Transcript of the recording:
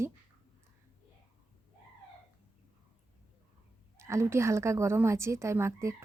আলুটি হালকা গরম আছে, তাই মাখতে একটু।